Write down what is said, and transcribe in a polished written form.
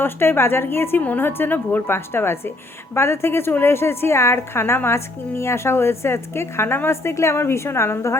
10টায় বাজার গিয়েছি, মনে হচ্ছে না ভোর 5টা বাজে। বাজার থেকে চলে এসেছি আর খানা মাছ নিয়ে আসা হয়েছে আজকে। খানা মাছ দেখলে আমার ভীষণ আনন্দ হয়।